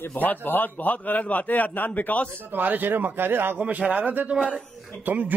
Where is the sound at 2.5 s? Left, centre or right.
Right.